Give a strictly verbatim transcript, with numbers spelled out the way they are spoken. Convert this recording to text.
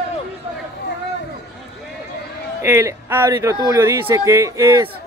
El árbitro Tulio dice que es.